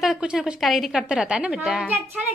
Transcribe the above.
तो कुछ ना कुछ कारीगरी करते रहता है ना बेटा। हाँ, मुझे अच्छा।